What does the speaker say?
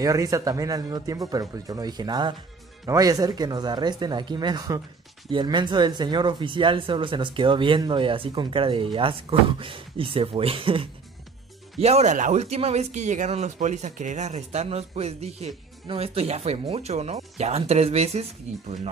Dio risa también al mismo tiempo, pero pues yo no dije nada. No vaya a ser que nos arresten aquí, mero. Y el menso del señor oficial solo se nos quedó viendo y así con cara de asco y se fue. Y ahora, la última vez que llegaron los polis a querer arrestarnos, pues dije, no, esto ya fue mucho, ¿no? Ya van 3 veces y pues no.